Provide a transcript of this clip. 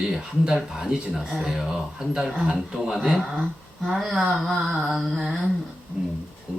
한 달 반이 지났어요. 한 달 반 동안에 하나만.